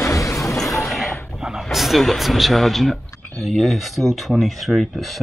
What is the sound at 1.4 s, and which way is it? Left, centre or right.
Speech, centre.